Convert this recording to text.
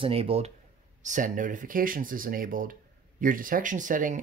Enabled, send notifications is enabled, your detection setting